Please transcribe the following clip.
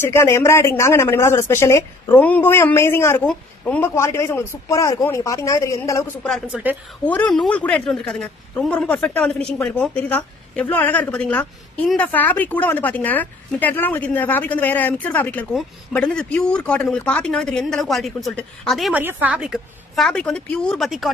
இருக்க அந்த எம்ப்ராய்டரிங் தாங்க நம்ம நிமலாஸோட ஸ்பெஷலே. ரொம்பவே அமேசிங்கா இருக்கும். ரொம்ப குவாலிட்டி வைஸ் உங்களுக்கு சூப்பரா இருக்கும். நீங்க பாத்தீங்கன்னா தெரியும் எந்த அளவுக்கு சூப்பரா இருக்குன்னு சொல்லிட்டு. ஒரு நூல் கூட எடுத்துட்டு வந்திருக்காதுங்க. ரொம்ப ரொம்ப பர்ஃபெக்ட்டா வந்து ஃபினிஷிங் பண்ணிருப்போம். தெரியுதா எவ்வளவு அழகா இருக்கு பாத்தீங்களா? இந்த ஃபேப்ரிக் கூட வந்து பாத்தீங்கன்னா மித்த இடத்துல உங்களுக்கு இந்த ஃபேப்ரிக் வந்து வேற மிக்சர் ஃபேப்ரிக்ல இருக்கும். பட் வந்து இது பியூர் காட்டன். உங்களுக்கு பாத்தீங்கன்னா தெரியும் எந்த அளவுக்கு குவாலிட்டி இருக்குன்னு சொல்லிட்டு. அதே மாதிரியே ஃபேப்ரிக் வந்து பியூர் பத்திக்.